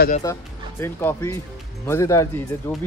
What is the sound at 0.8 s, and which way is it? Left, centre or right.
Speech, centre.